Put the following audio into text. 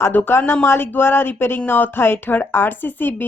આ દુકાનના માલિક દ્વારા રિપેરિંગના ઓથા હેઠળ આરસીસી.